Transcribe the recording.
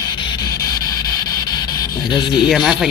There goes the EMF again.